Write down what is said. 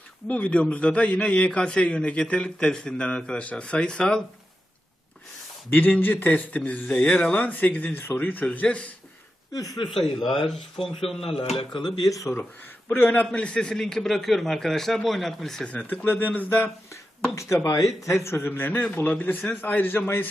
Bu videomuzda da yine YKS yönelik yeterlilik testinden arkadaşlar sayısal birinci testimizde yer alan 8. soruyu çözeceğiz. Üslü sayılar, fonksiyonlarla alakalı bir soru. Buraya oynatma listesi linki bırakıyorum arkadaşlar. Bu oynatma listesine tıkladığınızda bu kitaba ait test çözümlerini bulabilirsiniz. Ayrıca Mayıs